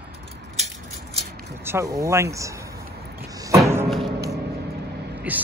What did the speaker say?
The total length is